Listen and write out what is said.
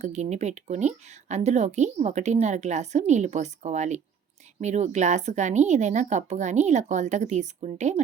ఒక గిన్నె పెట్టుకొని అందులోకి 1.5 గ్లాసు నీళ్ళు పోసుకోవాలి. మీరు గ్లాసు కానీ ఏదైనా కప్పు కానీ ఇలా కొలతకు తీసుకుంటే.